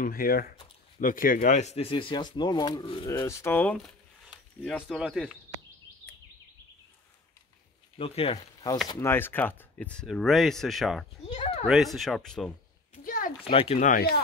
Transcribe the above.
Here, look here guys, this is just normal stone. You just do like this. Look here, how nice cut. It's razor sharp, razor sharp stone. It's like a knife.